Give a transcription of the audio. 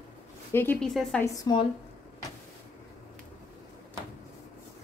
एक ही पीस है, size small.